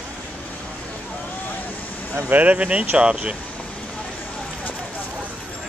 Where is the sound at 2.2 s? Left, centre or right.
Right.